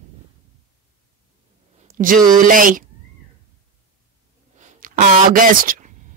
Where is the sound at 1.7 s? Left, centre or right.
Right.